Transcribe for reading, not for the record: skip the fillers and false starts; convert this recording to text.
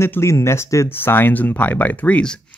Infinitely nested sines and pi by 3s.